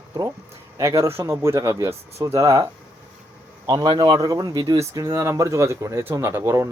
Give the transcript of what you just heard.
মাত্র 1190 টাকা viewers. So যারা অনলাইনে অর্ডার করবেন, ভিডিও স্ক্রিনে নাম্বারে যোগাযোগ করবেন। এই ওড়নাটা বড়।